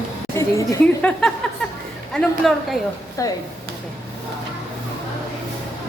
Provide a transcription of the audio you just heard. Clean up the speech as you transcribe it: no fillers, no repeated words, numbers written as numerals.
Si Jingjing. Anong floor kayo? Third. Okay.